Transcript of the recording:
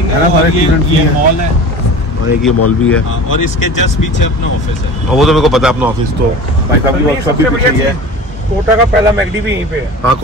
है ना, सारे स्टूडेंट्स ये मॉल है। हाँ, एक ये मॉल भी है। हाँ, और इसके जस्ट पीछे अपना ऑफिस है। हाँ, वो तो मेरे को पता है अपना ऑफिस तो। भाई साहब की वर्कशॉप भी पीछे ही है। कोटा का पहला मैकडी भी यहीं पे है। हाँ।